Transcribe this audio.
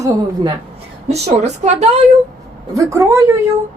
Головне. Ну що, розкладаю, викроюю.